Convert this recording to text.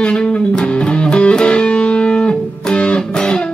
(no speech)